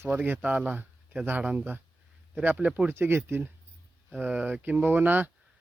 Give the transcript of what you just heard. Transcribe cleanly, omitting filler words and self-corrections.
आस्वाद घेता आला त्या झाडांचा तरी आपल्या पुढचे घेतील. किंबहुना.